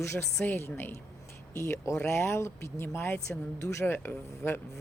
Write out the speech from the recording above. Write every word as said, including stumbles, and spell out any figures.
Дуже сильний. І орел піднімається на дуже.